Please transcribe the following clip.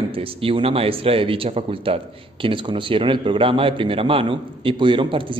Y una maestra de dicha facultad, quienes conocieron el programa de primera mano y pudieron participar.